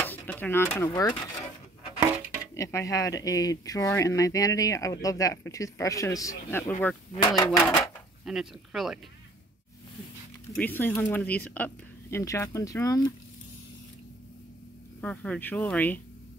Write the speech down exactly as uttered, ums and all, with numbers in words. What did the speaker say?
But they're not gonna work. If I had a drawer in my vanity, I would love that for toothbrushes. That would work really well. And it's acrylic. I recently hung one of these up in Jacqueline's room for her jewelry.